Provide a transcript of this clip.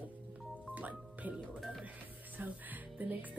Like penny or whatever. So the next